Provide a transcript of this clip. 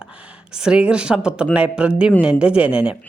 ശ്രീകൃഷ്ണപുത്രനായ പ്രദ്യുമ്നന്റെ ജനനം.